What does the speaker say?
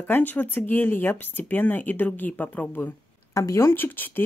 Заканчиваться гели, я постепенно и другие попробую. Объемчик 4.